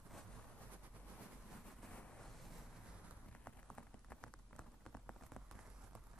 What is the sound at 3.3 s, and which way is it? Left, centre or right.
Rain on surface, left.